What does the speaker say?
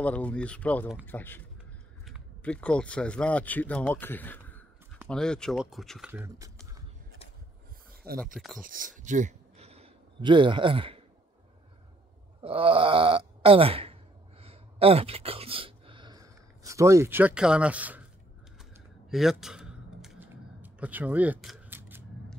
Ili nisu, pravo da vam kažem. Prikolica je, znači, da vam okrenem. Ma neću, ovako ću okrenuti. Ena prikolica. Gdje? Gdje je? Ena. Ena. Ena prikolica. Stoji, čeka nas. I eto. Pa ćemo vidjeti.